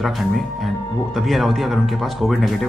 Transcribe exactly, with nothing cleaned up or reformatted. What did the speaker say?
उत्तराखंड में, एंड वो तभी अलाउ होती है अगर उनके पास कोविड नेगेटिव।